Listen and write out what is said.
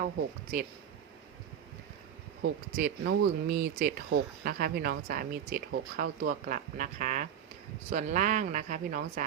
9 6 7 6 7น้องหวึงมี 76 นะคะ พี่น้องจ๋ามี 76 เข้าตัวกลับนะคะ ส่วนล่างนะคะ พี่น้องจ๋า